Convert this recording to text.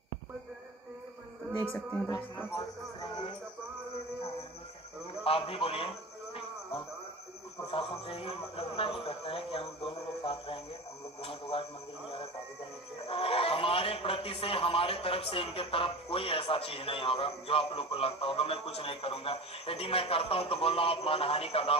तो देख सकते हैं दोस्तों। आप भी बोलिए। हम प्रशासन से ही मतलब रिक्वेस्ट करते हैं कि हम दोनों लोग साथ रहेंगे। हम लोग दोनों लोग आज मंदिर में जा रहे हैं शादी करने के लिए। हमारे प्रति से, हमारे तरफ से इनके तरफ कोई ऐसा चीज नहीं होगा जो आप लोग को लगता होगा। मैं कुछ नहीं करूंगा। यदि मैं करता हूं तो बोलना आप मानहानि का दावा।